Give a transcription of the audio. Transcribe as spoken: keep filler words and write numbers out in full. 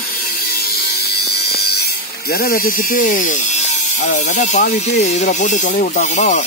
விதை விதைச்சிட்டு அதை விதை பாவிட்டு இதில் போட்டு தொலை விட்டா கூட.